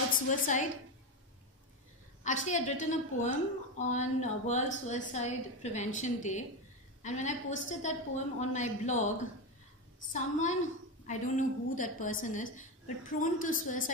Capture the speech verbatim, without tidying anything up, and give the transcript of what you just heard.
Suicide. Actually, I'd written a poem on uh, World Suicide Prevention Day, and when I posted that poem on my blog, someone, I don't know who that person is, but prone to suicide.